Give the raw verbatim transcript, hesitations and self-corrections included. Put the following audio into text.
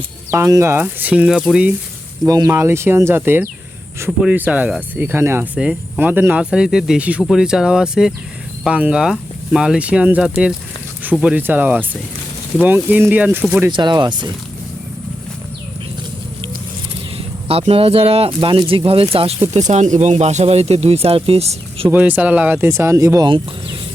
পাঙ্গা, সিঙ্গাপুরি এবং মালয়েশিয়ান জাতের সুপারির চারা গাছ এখানে আছে। আমাদের নার্সারিতে দেশি সুপারি চারাও আছে, পাঙ্গা, মালয়েশিয়ান জাতের সুপারির চারাও আছে এবং ইন্ডিয়ান সুপারির চারাও আছে। আপনারা যারা বাণিজ্যিকভাবে চাষ করতে চান এবং বাসা বাড়িতে দুই চার পিস সুপারির চারা লাগাতে চান এবং